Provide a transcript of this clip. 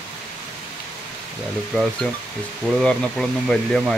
ഏതായാലും ഇപ്രാവശ്യം സ്കൂൾ തുറന്നപ്പോഴൊന്നും വലിയ മഴ.